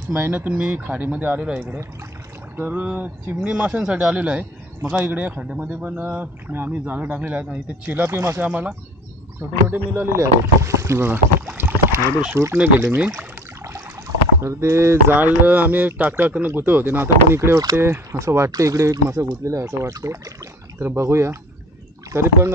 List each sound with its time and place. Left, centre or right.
0.1 s speech: right
10.1 s rowboat: right
12.5 s speech: right
13.7 s speech: right